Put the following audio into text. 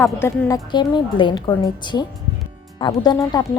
সাবুদানাকে আমি ব্লেন্ড করে নিচ্ছি। সাবুদানাটা আপনার।